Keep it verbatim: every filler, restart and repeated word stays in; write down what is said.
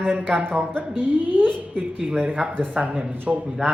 เงินการทองก็ดีจริงๆเลยนะครับ The Sun เนี่ยมีโชคมีลาภ